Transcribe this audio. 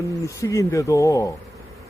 시기인데도.